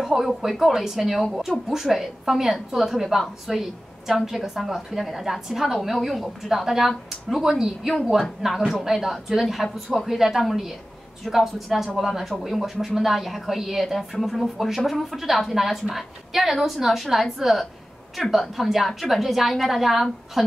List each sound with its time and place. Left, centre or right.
0.0 s a woman's voice: centre